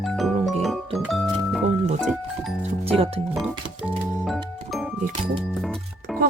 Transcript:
이런 게 또 이건 뭐지? 접지 같은 건가? 이게 있고.